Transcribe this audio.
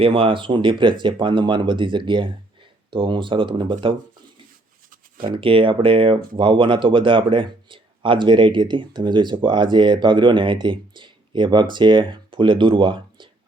બેમાં શું ડિફરન્સ છે પાનમાં બધી જગ્યાએ, તો હું સારો તમને બતાવું. કારણ કે આપણે વાવવાના તો બધા આપણે આ જ વેરાયટી હતી. તમે જોઈ શકો આ જે ભાગ રહ્યો ને અહીંથી એ ભાગ છે ફૂલે દુર્વા.